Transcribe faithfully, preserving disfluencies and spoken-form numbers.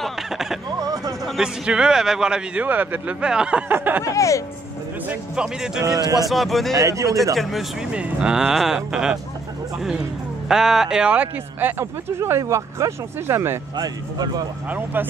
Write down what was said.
Mais si tu veux, elle va voir la vidéo, elle va peut-être le faire. Ouais. Je sais que parmi les deux mille trois cents abonnés, peut-être qu'elle me suit, mais... Ah. Ah, et alors là, eh, on peut toujours aller voir Crush, on sait jamais. Allez, on va le voir. Allons passer.